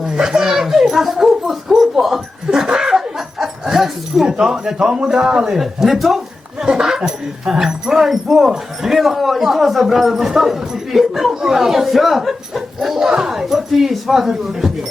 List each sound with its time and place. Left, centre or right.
0.0 s a sound: centre
5.0 s speech: centre
5.5 s speech: centre
6.7 s speech: centre